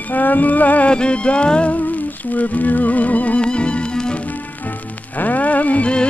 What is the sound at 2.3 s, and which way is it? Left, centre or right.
Music, left.